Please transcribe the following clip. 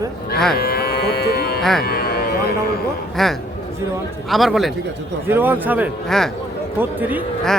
হ্যাঁ। 43 হ্যাঁ। 144 হ্যাঁ। 013। আবার বলেন। 017 হ্যাঁ। 43। হ্যাঁ।